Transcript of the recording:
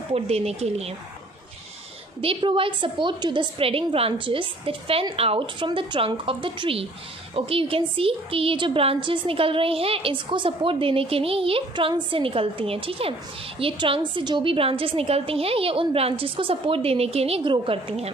Support देने के लिए। They provide support to the spreading branches that fan out from the trunk of the tree. Okay, you can see कि ये जो branches निकल रही हैं इसको सपोर्ट देने के लिए ये ट्रंक से निकलती हैं, ठीक है। ये ट्रंक से जो भी ब्रांचेस निकलती हैं ये उन ब्रांचेस को सपोर्ट देने के लिए ग्रो करती हैं।